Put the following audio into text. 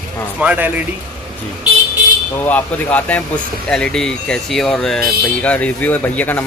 हाँ। Smart LED। जी, तो आपको दिखाते हैं बुश LED कैसी है और भैया का रिव्यू है, भैया का नंबर।